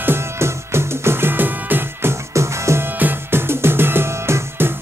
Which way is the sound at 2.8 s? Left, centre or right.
Right.